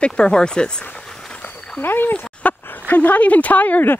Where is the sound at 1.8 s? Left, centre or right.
Left.